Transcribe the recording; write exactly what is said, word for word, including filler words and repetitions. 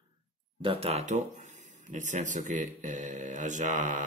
datato, nel senso che eh, ha già